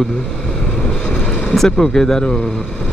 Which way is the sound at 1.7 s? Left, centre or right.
Centre.